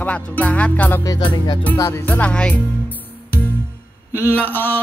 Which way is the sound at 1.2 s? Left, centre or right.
Left.